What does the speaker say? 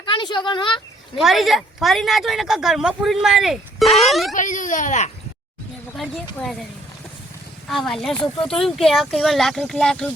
કાની શોગન હો. ફરી ના જોઈને કે ઘરમાં પૂરીને મારે. હા, નહીં પડી જવું દાદા. લે પકડજે કોઈ. આ વાલ્યા છોકરો તો એમ કે આ કેવા લાખ રૂપિયા લાખ.